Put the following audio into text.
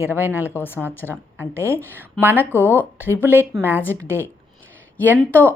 24వ సంవత్సరం అంటే మనకు 888 మ్యాజిక్ డే. ఎంతో.